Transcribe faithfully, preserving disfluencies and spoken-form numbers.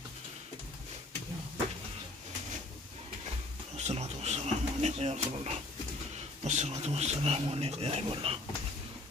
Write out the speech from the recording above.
Wassalatu wassalamu alaika ya Rasulullah. Wassalatu wassalamu alaika ya Habiballah.